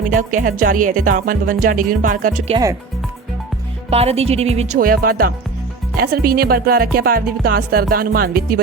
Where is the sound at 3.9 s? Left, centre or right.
Right.